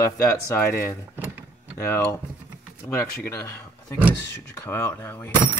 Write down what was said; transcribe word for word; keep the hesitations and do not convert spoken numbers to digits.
Left that side in. Now, I'm actually gonna, I think this should come out now. We